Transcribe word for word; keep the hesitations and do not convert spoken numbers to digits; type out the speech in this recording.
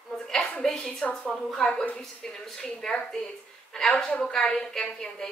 Omdat ik echt een beetje iets had van: hoe ga ik ooit liefde vinden? Misschien werkt dit. Mijn ouders hebben elkaar leren kennen via een.